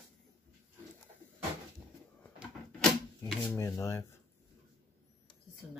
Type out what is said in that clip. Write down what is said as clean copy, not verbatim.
You hand me a knife? Just a